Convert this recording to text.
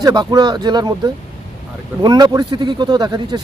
বাঁকুড়া জেলার মধ্যে বন্যা পরিস্থিতি কি কোথাও দেখা দিচ্ছে?